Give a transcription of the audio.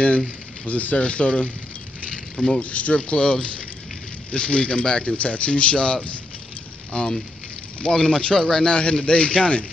I was in Sarasota promoting for strip clubs. This week I'm back in tattoo shops. I'm walking to my truck right now, heading to Dade County.